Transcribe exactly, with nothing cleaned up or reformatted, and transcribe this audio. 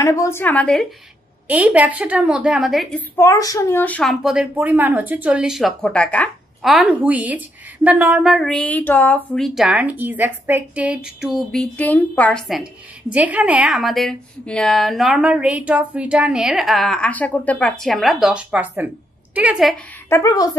মানে বলছে আমাদের এই ব্যবসাটার মধ্যে আমাদের স্পর্শনীয় সম্পদের পরিমাণ হচ্ছে চল্লিশ লক্ষ টাকা, on which the normal rate of return is expected to be ten percent, যেখানে আমাদের normal rate of রিটার্নের আশা করতে পারছি আমরা দশ পার্সেন্ট, ঠিক আছে? তারপর বলছে।